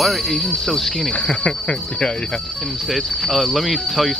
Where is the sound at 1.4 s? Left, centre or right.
Left.